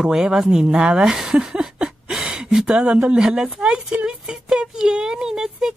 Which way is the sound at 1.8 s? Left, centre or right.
Centre.